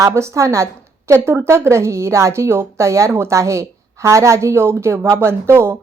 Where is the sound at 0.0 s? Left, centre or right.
Right.